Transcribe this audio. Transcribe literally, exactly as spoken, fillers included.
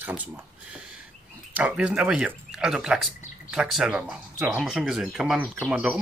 Dran zu machen. Aber wir sind aber hier. Also Plugs. Plugs selber machen. So, haben wir schon gesehen. Kann man, kann man da rum.